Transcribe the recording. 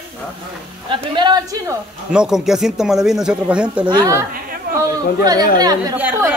La primera va el chino. No, ¿con qué síntoma le vino ese otro paciente? Le digo. Con pura diarrea, pero pura.